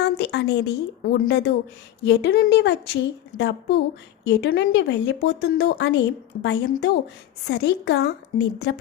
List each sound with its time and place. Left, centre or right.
0.0 s a woman's voice: left